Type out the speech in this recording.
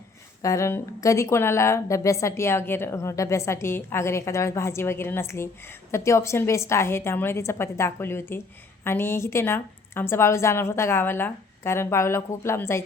कारण कधी कोणाला डब्यासाठी अगर एखाद्या वेळेस भाजी वगैरे नसली तर ती ऑप्शन बेस्ट आहे, त्यामुळे ती चपाती दाखवली होती. आणि इथे ना आमचा बाळू जाणार होता गावाला, कारण बाळूला खूप लांब जायचं.